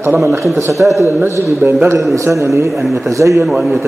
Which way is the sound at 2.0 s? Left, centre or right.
Right.